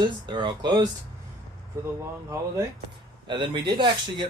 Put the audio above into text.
They're all closed for the long holiday. And then we did actually get